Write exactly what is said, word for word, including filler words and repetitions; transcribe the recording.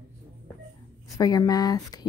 It's for your mask.